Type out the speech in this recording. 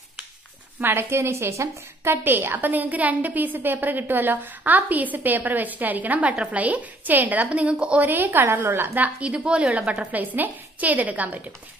മടക്കിയതിന് ശേഷം കട്ട് ചെയ്യുക. അപ്പൊ നിങ്ങൾക്ക് രണ്ട് പീസ് പേപ്പർ കിട്ടുമല്ലോ. ആ പീസ് പേപ്പർ വെച്ചിട്ടായിരിക്കണം ബട്ടർഫ്ലൈ ചെയ്യേണ്ടത്. അപ്പൊ നിങ്ങൾക്ക് ഒരേ കളറിലുള്ള ഇതുപോലെയുള്ള ബട്ടർഫ്ലൈസിനെ ചെയ്തെടുക്കാൻ പറ്റും.